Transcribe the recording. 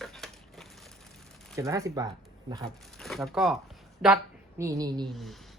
750 บาทนะครับ แล้วก็DOTS นี่นี่นี่นี่